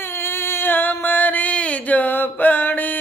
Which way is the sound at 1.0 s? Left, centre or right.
Left.